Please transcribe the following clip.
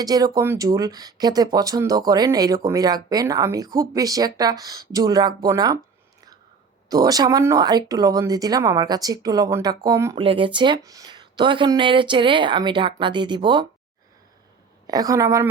যেরকম ঝোল খেতে পছন্দ করেন এইরকমই রাখবেন। আমি খুব বেশি একটা ঝোল রাখবো না। তো সামান্য আরেকটু লবণ দিয়ে দিলাম, আমার কাছে একটু লবণটা কম লেগেছে। তো এখন নেড়ে চেড়ে আমি ঢাকনা দিয়ে দিব। এখন আমার